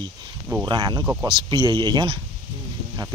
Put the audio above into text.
បុរាណហ្នឹងក៏គាត់ស្ពាយអីចឹងណា។